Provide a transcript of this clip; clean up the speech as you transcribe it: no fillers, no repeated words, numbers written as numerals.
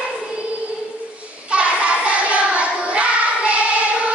Casa să-mi o măturați.